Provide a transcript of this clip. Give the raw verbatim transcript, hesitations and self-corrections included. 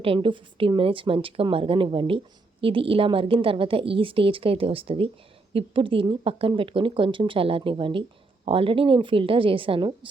Ten to fifteen minutes మంచిగా మరగనివ్వండి. ఇది ఇలా మరిగిన తర్వాత ఈ స్టేజ్కి అయితే వస్తుంది. ఇప్పుడు దీన్ని పక్కన పెట్టుకొని కొంచెం చల్లారనివ్వండి. ఆల్రెడీ నేను ఫిల్టర్ చేశాను.